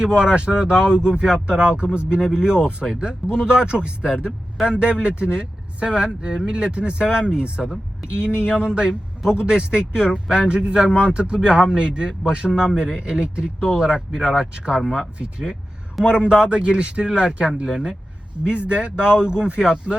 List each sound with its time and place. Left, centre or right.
0.0 s speech: right
2.8 s speech: centre
3.3 s speech: right
13.6 s speech: centre
16.0 s speech: centre
18.4 s speech: right